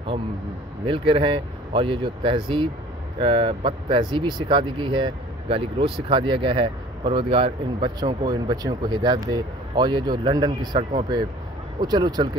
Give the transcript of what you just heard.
हम मिल के रहें और ये जो तहज़ीब बद तहज़ीबी सिखा दी गई है, गाली गलोच सिखा दिया गया है, परवरदिगार इन बच्चों को, इन बच्चियों को हिदायत दे। और ये जो लंदन की सड़कों पे उछल उछल के।